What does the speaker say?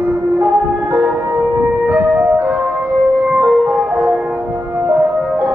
(no speech)